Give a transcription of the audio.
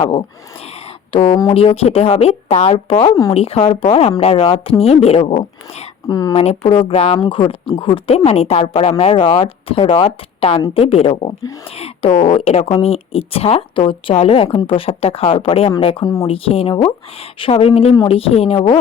খাবো। তো মুড়িও খেতে হবে। তারপর মুড়ি খাওয়ার পর আমরা রথ নিয়ে বেরোবো, মানে পুরো গ্রাম ঘুরতে, মানে তারপর আমরা রথ রথ টানতে বেরোবো। তো এরকমই ইচ্ছা। তো চলো এখন প্রসাদটা খাওয়ার পরে আমরা এখন মুড়ি খেয়ে নেবো, সবাই মিলে মুড়ি খেয়ে নেবো।